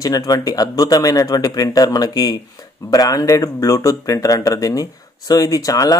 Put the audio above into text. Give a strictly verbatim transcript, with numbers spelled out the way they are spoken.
అద్భుతమైనటువంటి ప్రింటర్ మనకి branded Bluetooth printer అంటారు దీన్ని. సో ఇది చాలా.